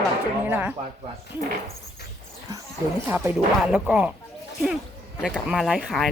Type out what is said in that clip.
หรับชุดนี้นะคะ เดี๋ยวนิชาไปดูบ้านแล้วก็ จะกลับมาไลฟ์ขาย